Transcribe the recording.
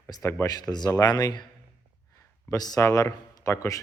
Ось так, бачите, зелений бестселер. Також.